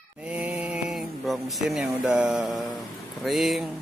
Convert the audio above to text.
Ini blok mesin yang udah kering.